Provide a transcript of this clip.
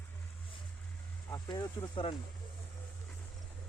ఆ స్ప్రే చూపిస్తారండి.